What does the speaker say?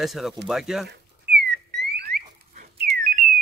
4 κουμπάκια.